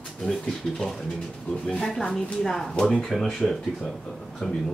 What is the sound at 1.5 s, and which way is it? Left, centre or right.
Speech, left.